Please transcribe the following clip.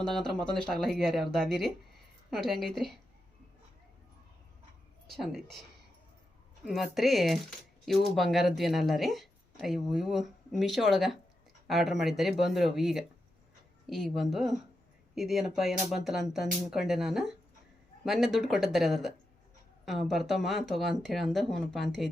ಬಂದಾಗ ಮತ್ತೊಂದಿಷ್ಟು ಆಗಲ ಹೀಗೆ ಯಾರು ಅವ್ರ ದಾದಿ ರೀ. ನೋಡ್ರಿ ಹೆಂಗೈತ್ರಿ, ಚಂದ ಐತಿ. ಮತ್ತು ರೀ ಇವು ಬಂಗಾರದ್ದು ಏನಲ್ಲ ರೀ, ಇವು ಮೀಶೋ ಒಳಗೆ ಆರ್ಡ್ರ್ ಮಾಡಿದ್ದೆ ರೀ, ಬಂದರು ಅವು ಈಗ. ಈಗ ಬಂದು ಇದೇನಪ್ಪ ಏನೋ ಬಂತಲ್ಲ ಅಂತ ಅಂದ್ಕೊಂಡೆ ನಾನು. ಮೊನ್ನೆ ದುಡ್ಡು ಕೊಟ್ಟಿದ್ದಾರೆ ಅದ್ರದ್ದು, ಬರ್ತಮ್ಮ ತಗೋ ಅಂಥೇಳಿ ಅಂದು, ಹ್ಞೂನಪ್ಪ ಅಂತ.